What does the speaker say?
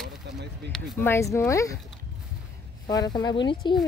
Tá mais bem cuidado. Mas não é? Fora tá mais bonitinho.